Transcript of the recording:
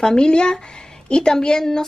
Familia. Y también no